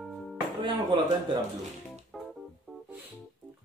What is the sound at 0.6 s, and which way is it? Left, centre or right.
Speech, right.